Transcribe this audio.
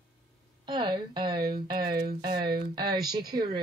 O, O, O, O, O, Shikuru.